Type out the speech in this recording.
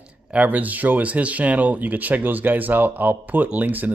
Average Joe is his channel. You can check those guys out. I'll put links in the